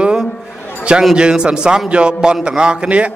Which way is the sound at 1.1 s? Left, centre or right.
Centre.